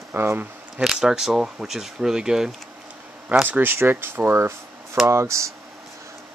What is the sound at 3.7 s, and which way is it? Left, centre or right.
Speech, right.